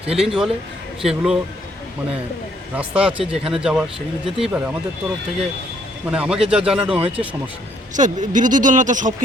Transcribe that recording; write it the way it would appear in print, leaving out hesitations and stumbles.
Challenge হলে সেগুলো মানে রাস্তা আছে যেখানে যাওয়ার, সেখানে যেতেই পারে। আমাদের তরফ থেকে মানে আমাকে যা জানানো হয়েছে, সমস্যা নেই। স্যার, বিরোধী দল নেতা সব।